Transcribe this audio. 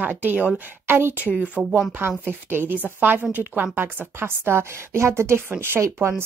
At a deal, any two for £1.50. These are 500 gram bags of pasta. They had the different shape ones.